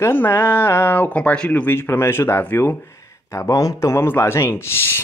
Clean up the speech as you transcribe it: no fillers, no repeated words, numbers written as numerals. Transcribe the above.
canal. Compartilhe o vídeo para me ajudar, viu? Tá bom? Então vamos lá, gente.